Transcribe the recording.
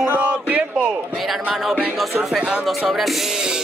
1, tiempo. Mira, hermano, vengo surfeando sobre el beat.